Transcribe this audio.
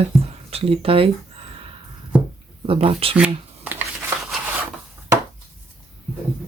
Czyli tej. Zobaczmy.